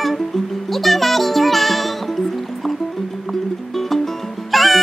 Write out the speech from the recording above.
You got light in your eyes.